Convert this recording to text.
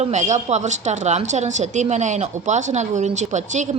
Mega power star Ram Charan సతీమణి అయిన ఉపాసన గురించి ప్రత్యేకమైన.